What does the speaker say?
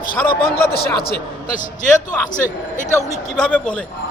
সারা বাংলাদেশে আছে, তাই যেহেতু আছে এটা উনি কিভাবে বলে?